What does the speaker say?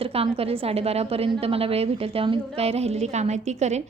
काम करेल. 12:30पर्यंत मला वेळ भेटेल तेव्हा मी काय राहिलेली कामं आहे ती करेन.